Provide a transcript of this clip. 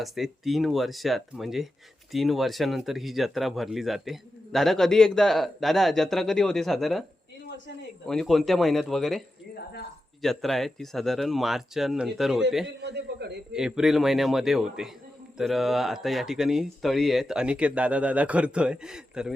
असते. 3 वर्षात, म्हणजे 3 वर्षानंतर ही जत्रा भरली जाते. दादा, कधी एकदा, दादा, जत्रा कधी होते साधारण? म्हणजे कोणत्या महिन्यात वगैरे? जत्रा आहे ती साधारण मार्चच्या नंतर होते, एप्रिल महिन्यामध्ये होते. तर आता या ठिकाणी तळी आहेत. अनिकेत दादा दादा करतोय, तर मी.